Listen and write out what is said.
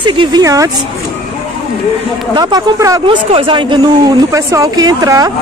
Consegui vir antes. Dá pra comprar algumas coisas ainda no pessoal que entrar.